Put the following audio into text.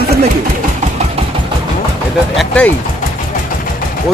নাকি এটা একটাই?